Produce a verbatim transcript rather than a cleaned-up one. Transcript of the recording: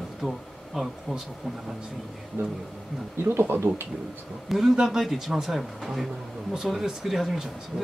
と、あ、ここそうこんな感じでいいね。なるほど。色とかどう決めるんですか？塗る段階って一番最後なので、もうそれで作り始めちゃうんですよ。